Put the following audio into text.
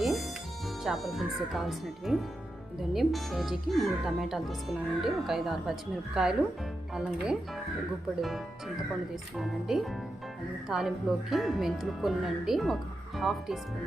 చేపల పులుసు కావాల్సినవి ఇదండి. కేజీకి 3 టమాటాలు తీసుకున్నానండి. ఒక 5-6 పచ్చిమిరపకాయలు, అలాగే గుప్పెడు చింతపండు తీసుకున్నానండి. అలాగే తాలింపులోకి మెంతులు కొన్నండి, ఒక half tea spoon.